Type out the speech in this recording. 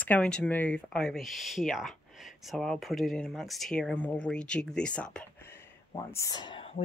It's going to move over here. So I'll put it in amongst here and we'll rejig this up once.